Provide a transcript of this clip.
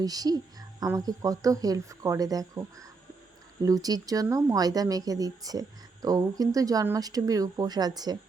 ঐশী আমাকে কত হেল্প করে দেখো, লুচির জন্য ময়দা মেখে দিচ্ছে। তো ও কিন্তু জন্মাষ্টমীর উপোস আছে।